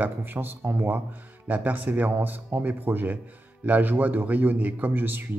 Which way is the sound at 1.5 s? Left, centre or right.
Right.